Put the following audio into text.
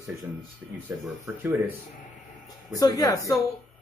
Decisions that you said were fortuitous. So.